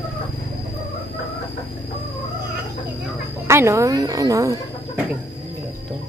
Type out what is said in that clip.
I know, I know.